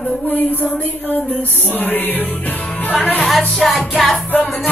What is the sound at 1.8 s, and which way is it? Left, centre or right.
Music, left.